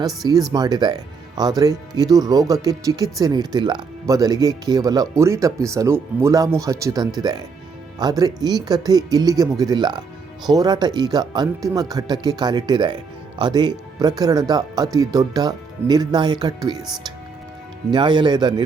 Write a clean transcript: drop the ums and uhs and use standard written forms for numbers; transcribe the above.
Seize ಮಾಡಿದೆ. ಆದರೆ ಇದು ರೋಗಕ್ಕೆ ಚಿಕಿತ್ಸೆ ನೀಡ್ತಿಲ್ಲ, ಬದಲಿಗೆ ಕೇವಲ ಉರಿ ತಪ್ಪಿಸಲು ಮುಲಾಮು ಹಚ್ಚಿದಂತಿದೆ. ಆದರೆ ಈ ಕಥೆ ಇಲ್ಲಿಗೆ ಮುಗಿದಿಲ್ಲ. ಹೋರಾಟ ಈಗ ಅಂತಿಮ ಘಟ್ಟಕ್ಕೆ ಕಾಲಿಟ್ಟಿದೆ. ಅದೇ ಪ್ರಕರಣದ ಅತಿ ದೊಡ್ಡ ನಿರ್ಣಾಯಕ ಟ್ವಿಸ್ಟ್. ನ್ಯಾಯಾಲಯದ.